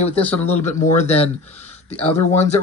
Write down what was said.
With this one a little bit more than the other ones that